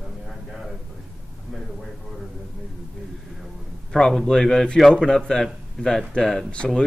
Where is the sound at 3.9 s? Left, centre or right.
Centre.